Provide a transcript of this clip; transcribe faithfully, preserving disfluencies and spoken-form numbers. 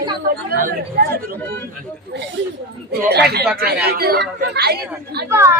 உட்காந்து பாக்குறேன்.